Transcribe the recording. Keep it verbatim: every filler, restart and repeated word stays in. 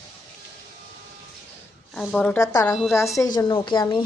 আর বড়টার তাড়াহুড়া আছে, এই জন্য ওকে আমি।